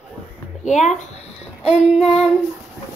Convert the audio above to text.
Yeah, and then.